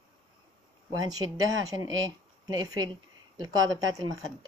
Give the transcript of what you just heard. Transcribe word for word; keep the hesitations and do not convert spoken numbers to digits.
وهنشدها عشان إيه نقفل القاعدة بتاعه المخدة.